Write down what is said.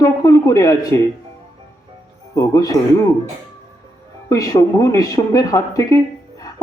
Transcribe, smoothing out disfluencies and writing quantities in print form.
দখল করে আছে। ওগো সরু, ওই শম্ভু নিশুম্ভের হাত থেকে।